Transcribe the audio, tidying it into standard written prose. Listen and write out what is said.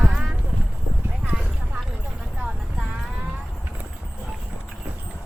ไปถ่ายสะพานกระจกกันต่อนะจ๊ะ